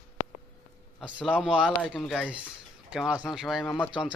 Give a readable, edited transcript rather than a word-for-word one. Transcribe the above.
আসসালামু আলাইকুম গাইস, কেমন আছেন সবাই? মোহাম্মদ চঞ্চল।